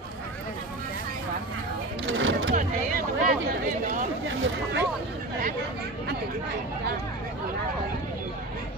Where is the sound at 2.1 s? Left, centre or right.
Right.